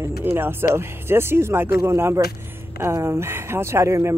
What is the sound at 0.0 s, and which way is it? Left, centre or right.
Speech, right.